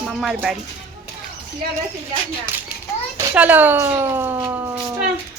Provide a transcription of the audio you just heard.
মামার বাড়ি। চলো।